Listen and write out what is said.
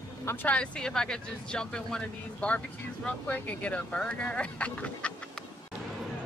I'm trying to see if I could just jump in one of these barbecues real quick and get a burger.